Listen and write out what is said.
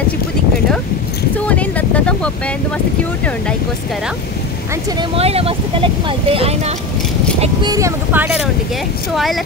ಚಿಪ್ಪು ತಿಕ್ಕೊಂಡು. ಸೊ ನೇನು ದತ್ತಂ ಪೊಪ್ಪೆ ಎಂದು ಮಸ್ತ್ ಕ್ಯೂಟ್ ಉಂಡು ಐಕೋಸ್ಕರ. ಅಂಚನೆ ಮೊಯ್ಲ ಮಸ್ತ್ ಕಲೆಕ್ಟ್ ಮಲ್ತೆ ಆಯ್ನ ಅಕ್ವೇರಿಯಮ್ಗೆ ಪಾಡರ ಉಂಡಿಗೆ. ಸೊ ಆಯ್ಲ.